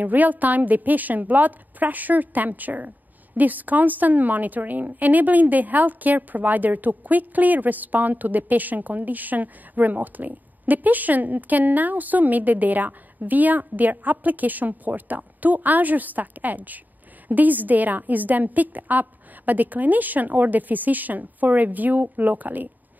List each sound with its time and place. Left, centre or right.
0.0 s a woman's voice: right